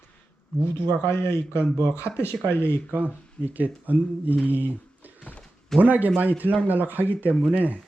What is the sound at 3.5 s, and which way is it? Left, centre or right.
Speech, right.